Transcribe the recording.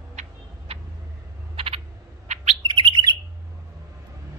(no speech)